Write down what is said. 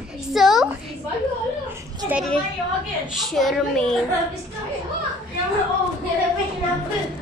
So, kita ada cermin.